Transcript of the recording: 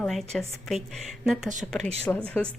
Малеча спить. Наташа прийшла з.